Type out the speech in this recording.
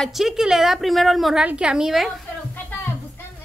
A Chiqui le da primero el morral que a mí, ¿ve? No, pero Cata buscando.